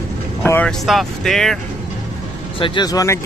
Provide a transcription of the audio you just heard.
Our stuff there. So I just want to